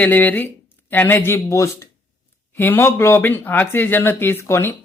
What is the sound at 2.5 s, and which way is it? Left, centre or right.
Speech, left.